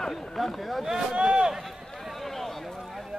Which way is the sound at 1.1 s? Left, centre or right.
Right.